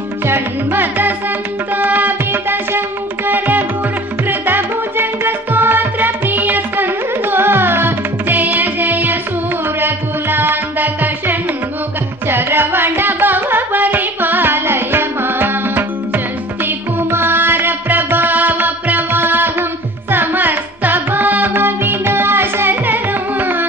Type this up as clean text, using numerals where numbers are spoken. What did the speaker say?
षण्मत सन्तापित शङ्कर गुरु कृत भुजङ्ग स्तोत्र प्रिय स्कन्दो जय जय सूरकुलान्तक षण्मुख शरवण भव परिपालय मां। षष्टि कुमार प्रभाव प्रवाहं समस्त भाव विनाशकरं।